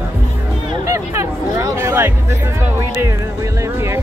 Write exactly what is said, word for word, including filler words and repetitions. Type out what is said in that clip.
They're like, this is what we do. We live here.